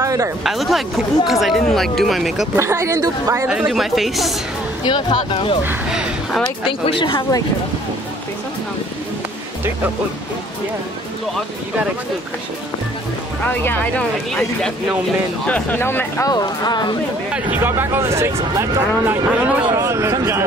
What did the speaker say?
I look like poo-poo because I didn't like do my makeup. I didn't do my face. You look hot though. I like think we should have like a face off. Three, oh, yeah. You gotta exclude Christian. Oh yeah, I don't. No men. No men. Oh, He got back on the 6, left on I don't know.